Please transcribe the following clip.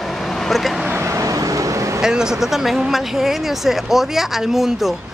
Porque el de nosotros también es un mal genio, se odia al mundo.